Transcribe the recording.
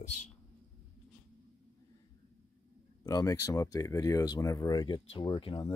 This. But I'll make some update videos whenever I get to working on